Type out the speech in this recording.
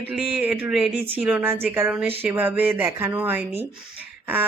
একটু রেডি ছিল না, যে কারণে সেভাবে দেখানো হয়নি।